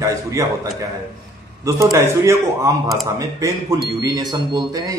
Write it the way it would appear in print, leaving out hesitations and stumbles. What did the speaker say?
डायसूरिया होता क्या है? दोस्तों, डायसूरिया को आम भाषा में पेनफुल यूरिनेशन बोलते हैं।